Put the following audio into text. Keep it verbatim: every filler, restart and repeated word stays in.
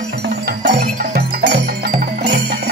(no speech)